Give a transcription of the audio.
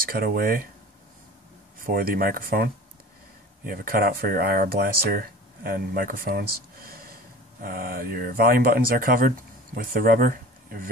Cut away for the microphone. You have a cutout for your IRBlaster and microphones. Your volume buttons are covered with the rubber.